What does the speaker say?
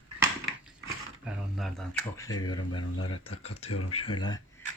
Ben onlardan çok seviyorum. Ben onları da katıyorum şöyle.